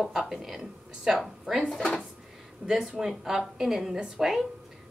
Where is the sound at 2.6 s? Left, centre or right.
Centre.